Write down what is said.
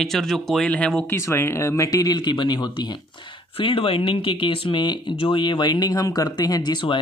जो कोयल है वो किस मटेरियल की बनी होती हैं। फील्ड वाइंडिंग के केस में जो ये वाइंडिंग हम करते हैं जिस